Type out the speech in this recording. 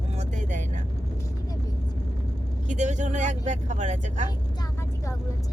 ঘুমোতেই দেয় না। খিদে পেয়েছে। খিদে পেয়েছে, কোনো এক ব্যাগ খাবার আছে, খা। চাকা চিকাগুলো।